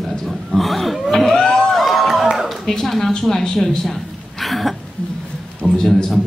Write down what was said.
大家啊。等一下拿出来秀一下。我们先来唱。